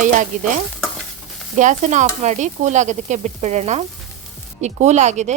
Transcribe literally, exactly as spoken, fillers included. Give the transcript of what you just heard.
ಆಗಿದೆ. ಗ್ಯಾಸನ್ನು ಆಫ್ ಮಾಡಿ ಕೂಲ್ ಆಗೋದಕ್ಕೆ ಬಿಟ್ಬಿಡೋಣ. ಈ ಕೂಲ್ ಆಗಿದೆ.